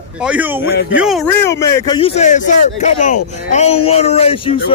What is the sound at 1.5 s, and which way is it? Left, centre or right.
Speech, centre.